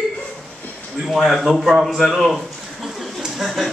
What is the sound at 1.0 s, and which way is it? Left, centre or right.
A man's voice, centre.